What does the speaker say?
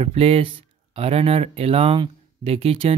Place a runner along the kitchen.